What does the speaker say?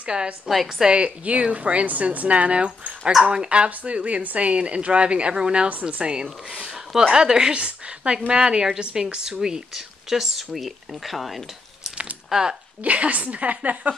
Guys, like say you, for instance, Nano, are going absolutely insane and driving everyone else insane. While others, like Maddie, are just being sweet. Just sweet and kind. Yes, Nano.